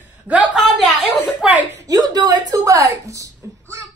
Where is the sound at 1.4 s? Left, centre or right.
Centre.